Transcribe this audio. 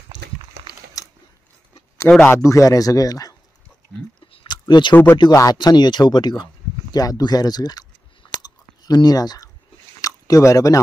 एउटा हात दुखेर रहेछ क्या यसलाई। यो छेउपट्टिको हात छ नि, यो छेउपट्टिको त्यो हात दुखेर रहेछ क्या, सुन्निरहेछ। त्यो भएर पनि।